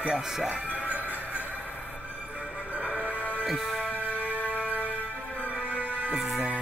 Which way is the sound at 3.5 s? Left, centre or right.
Centre.